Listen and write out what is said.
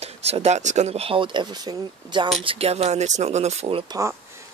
So that's going to hold everything down together and it's not going to fall apart.